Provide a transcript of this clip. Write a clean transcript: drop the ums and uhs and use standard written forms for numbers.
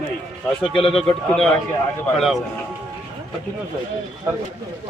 असं केलं का गट पुन्हा खडा होणार, कठीणच आहे ते.